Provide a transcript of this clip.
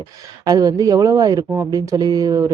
அது வந்து எவ்வளவா இருக்கும் அப்படின்னு சொல்லி ஒரு